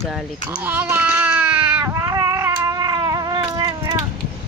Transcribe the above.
Galit na.